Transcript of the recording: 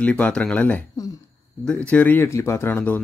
ഇഡ്ഡലി പാത്രങ്ങളല്ലേ? ഇത് ചെറിയ ഇഡ്ഡലി പാത്രമാണെന്ന് തോന്നുന്നു.